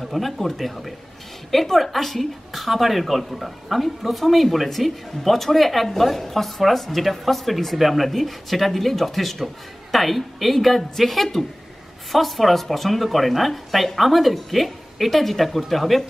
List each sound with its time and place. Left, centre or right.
0.0 s a woman's voice: centre